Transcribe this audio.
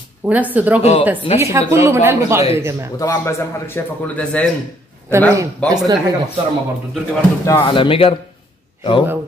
ونفس دراج التسريحه، كله من قلب بعضه يا جماعة. وطبعا بقى زي ما حضرتك شايفه كله ده زان. تمام. بأمر الله حاجة محترمه برده. الدرج برده بتاعه على ميجر اهو.